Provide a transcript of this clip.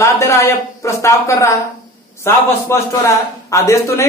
दे रहा है या प्रस्ताव कर रहा है, साफ स्पष्ट हो रहा है, आदेश तो नहीं।